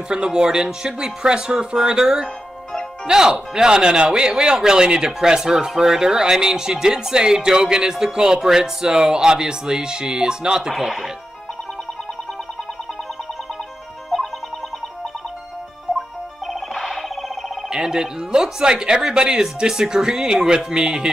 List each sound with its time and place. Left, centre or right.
0.1 s speech: right
17.6 s speech: centre